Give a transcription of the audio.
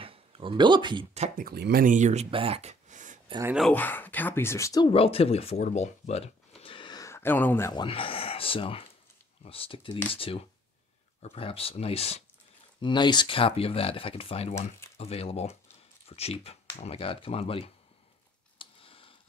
Or Millipede, technically, many years back. And I know copies are still relatively affordable, but I don't own that one. So I'll stick to these two. Or perhaps a nice, nice copy of that if I could find one available for cheap. Oh my god, come on, buddy.